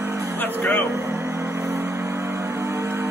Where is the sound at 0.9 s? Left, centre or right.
Right.